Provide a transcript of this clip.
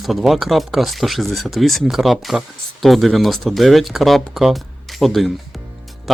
192.168.199.1.